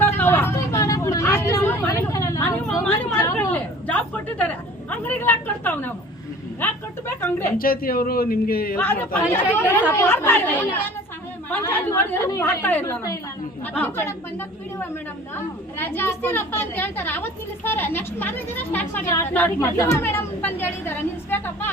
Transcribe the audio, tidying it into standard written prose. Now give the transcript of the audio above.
ನಾವು ಮನೆ ಮಾಡ್ಕೊಳ್ಳಿ, ಜಾಬ್ ಕೊಟ್ಟಿದ್ದಾರೆ. ಅಂಗಡಿಗಳು ಯಾಕೆ ಕಟ್ತಾವ್ ನಾವು? ಯಾಕೆ ಕಟ್ಟಬೇಕು ಅಂಗಡಿ? ಪಂಚಾಯತಿ ಅವರು ನಿಮ್ಗೆ help ಮಾಡ್ತಾ ಇಲ್ಲ? ಪಂಚಾಯತಿ ಮಾಡ್ತಾ ಇಲ್ಲ. ಪಂಚಾಯತಿ ಅವರು ಹೆಲ್ಪ್ ಮಾಡ್ತಾ ಇಲ್ಲ ನಮ್ಗೆ. ಅಕ್ಕಿ ಕೊಡಕ್ ಬಂದಾಗ PDO madam ನಿಲ್ಲಿಸ್ತೀರಪ್ಪ ಅಂತ ಹೇಳ್ತಾರೆ. ಅವತ್ತು ನಿಲ್ಲಿಸ್ತಾರೆ, ನೆಕ್ಸ್ಟ್ ಮಾರನೇ ದಿನ ಸ್ಟಾರ್ಟ್ ಮಾಡಿ. ಮೇಡಮ್ ಬಂದ್ ಹೇಳಿದಾರೆ, ನಿಲ್ಸ್ಬೇಕಪ್ಪ.